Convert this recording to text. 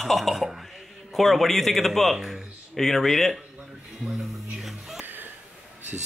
Oh. Quorra, what do you think of the book? Are you going to read it? This is